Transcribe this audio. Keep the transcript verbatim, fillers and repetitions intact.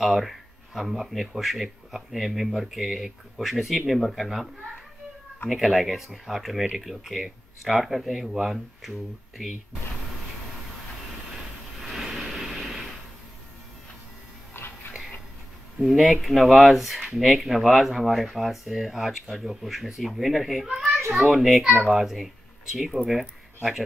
और हम अपने खुश एक अपने मेंबर के एक खुशनसीब मेंबर का नाम निकल आएगा इसमें automatically. Okay, start करते हैं, one two three. नेक नवाज़, नेक नवाज़ हमारे पास आज का जो खुशनसीब विनर है वो नेक नवाज़ है। ठीक हो गया। अच्छा।